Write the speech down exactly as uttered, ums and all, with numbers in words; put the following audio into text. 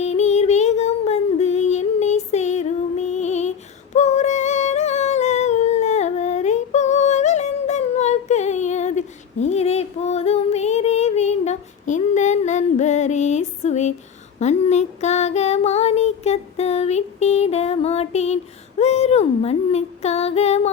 நீர் வேகம் வந்து என்னை சேருமே. பூரண உள்ளவரே, பூவிலந்தன் வாழ்க்கையது நீரே போதும், வேறே வேண்டாம் எந்த நண்பரேசுவே. மண்ணுக்காக மாணிக்கத்தை விட்டிட மாட்டேன், வெறும் மண்ணுக்காக.